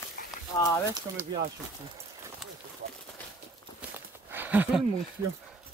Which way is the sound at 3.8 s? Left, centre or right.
Centre.